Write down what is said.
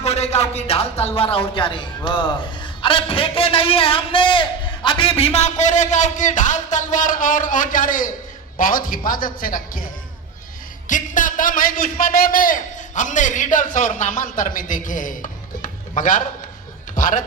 कोरेगांव की ढाल तलवार औजारे। अरे फेंके नहीं है हमने अभी भीमा कोरेगांव की ढाल तलवार और औजारे, बहुत हिफाजत से रखे हैं। कितना दम है दुश्मनों में, हमने रिडल्स और नामांतर में देखे हैं, मगर भारत।